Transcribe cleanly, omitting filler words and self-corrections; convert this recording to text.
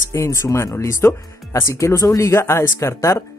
en su mano, ¿listo? Así que los obliga a descartar.